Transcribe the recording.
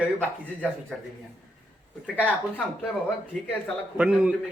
बाकीचे जास्त विचारते मी. फक्त काय आपण सांगतोय बाबा, ठीक आहे, चला खूप पण तुम्ही.